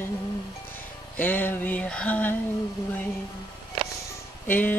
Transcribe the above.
Every highway.